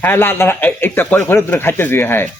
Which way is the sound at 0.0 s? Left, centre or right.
Left.